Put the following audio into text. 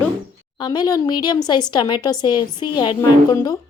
ಆಮೇಲೆ ಒಂದು medium size tomato ಸೇರಿಸಿ ಆ್ಯಡ್ ಮಾಡಿಕೊಂಡು.